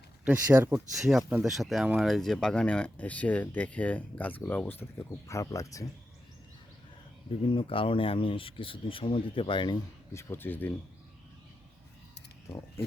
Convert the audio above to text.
Share করছি আপনাদের সাথে। আমার এই যে বাগানে এসে দেখে গাছগুলোর অবস্থা থেকে খুব খারাপ লাগছে। বিভিন্ন কারণে আমি কিছুদিন সময় দিতে পারিনি, 20-25 দিন। তো এই।